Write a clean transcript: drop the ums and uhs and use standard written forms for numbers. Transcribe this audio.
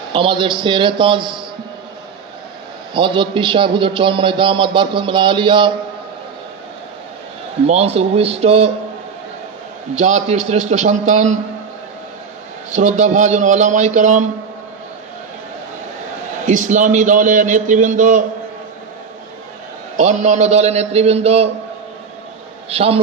আমাদের শেরে তাজ হযরত পীর সাহেব হুজুর চরমোনাই দামাত বারকত আলিয়া, মঞ্চ উপবিষ্ট জাতির শ্রেষ্ঠ সন্তান শ্রদ্ধাভাজন ওলামায়ে কেরাম, ইসলামী দলের নেতৃবৃন্দ, অন্য অন্য দলের নেতৃবৃন্দ, সামনে।